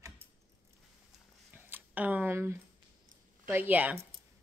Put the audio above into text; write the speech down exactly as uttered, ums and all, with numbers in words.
Um, but yeah.